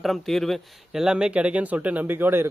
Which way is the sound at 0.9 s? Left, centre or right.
Centre.